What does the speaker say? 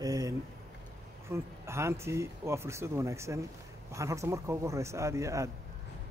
Run ahaantii waa fursad wanaagsan. Waxaan horta marka ugu horeysa aada iyo aad.